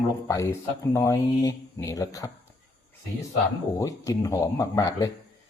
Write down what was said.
ลงไปสักหน่อยนี่แหละครับ สีสันโอ้ยกลิ่นหอมมากๆเลย